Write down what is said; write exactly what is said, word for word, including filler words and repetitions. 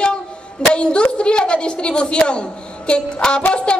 Da industria da distribución, que a posta.